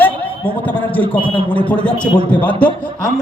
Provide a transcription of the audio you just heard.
মমতা ব্যানার্জি ওই কথাটা মনে পড়ে যাচ্ছে, বলতে বাধ্য। আমরা।